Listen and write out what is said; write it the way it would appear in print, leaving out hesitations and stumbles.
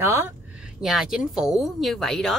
Đó, nhà chính phủ như vậy đó.